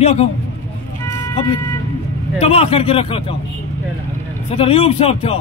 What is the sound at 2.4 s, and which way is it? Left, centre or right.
Speech, centre.